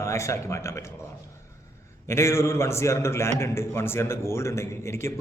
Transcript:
ക്യാഷാക്കി മാറ്റാൻ പറ്റുന്നതാണ്. എന്റെ കയ്യിൽ ഒരു 1 CRന്റെ ഒരു ലാൻഡ് ഉണ്ട്, 1 CRന്റെ ഗോൾഡ് ഉണ്ടെങ്കിൽ എനിക്ക് എപ്പോഴും.